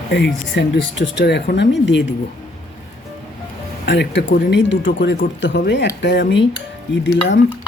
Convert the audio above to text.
এই sandwich toaster এখন আমি দিয়ে দিব। আর একটা করে নেই, দুটো করে করতে হবে। একটায় আমি দিলাম।